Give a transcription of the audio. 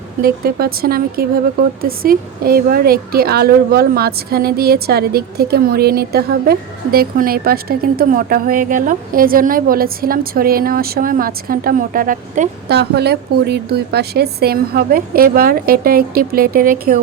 দেখতে পাচ্ছেন আমি কিভাবে করতেছি। এইবার একটি আলুর বল মাঝখানে দিয়ে চারিদিক থেকে মুড়িয়ে নিতে হবে। দেখুন এই পাশটা কিন্তু মোটা হয়ে গেল। এই জন্যই বলেছিলাম ছড়িয়ে নেওয়ার সময় মাঝখানটা মোটা রাখতে, তাহলে পুরির দুই পাশে সেম হবে। এবার এটা একটি প্লেটে রেখে।